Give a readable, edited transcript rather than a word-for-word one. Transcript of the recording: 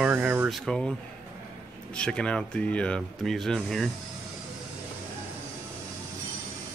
However it's called. Checking out the museum here.